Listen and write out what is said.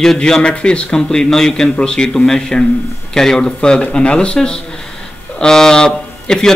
Your geometry is complete. Now you can proceed to mesh and carry out the further analysis. If you